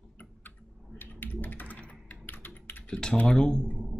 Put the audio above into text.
The title.